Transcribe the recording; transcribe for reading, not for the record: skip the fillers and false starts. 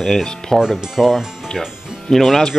And it's part of the car. Yeah. You know, when I was